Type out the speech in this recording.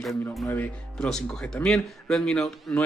Redmi Note 9 Pro 5G también, Redmi Note 9.